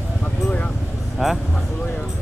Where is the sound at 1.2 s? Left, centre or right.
Centre.